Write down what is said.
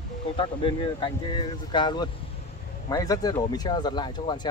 Công tắc ở bên cạnh cái ca luôn. Máy rất dễ nổ, mình sẽ giật lại cho các bạn xem.